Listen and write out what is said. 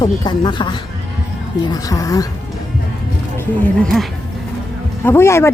ชมกันนะคะ นี่นะคะ โอเคนะคะ ผู้ใหญ่